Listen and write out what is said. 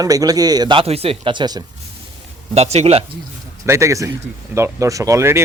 এগুলো কি দাঁত হইছে? কাছে আসেন, দাঁতছে এগুলা? দাইতে গেছে। দর্শক অলরেডি।